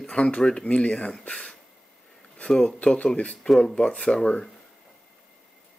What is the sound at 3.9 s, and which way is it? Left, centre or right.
Speech, left.